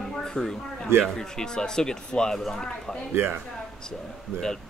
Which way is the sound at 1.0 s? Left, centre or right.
Centre.